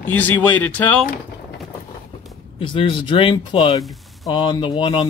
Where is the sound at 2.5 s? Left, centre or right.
Centre.